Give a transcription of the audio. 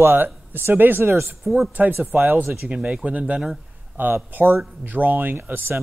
So basically there's four types of files that you can make with Inventor. Part, drawing, assembly.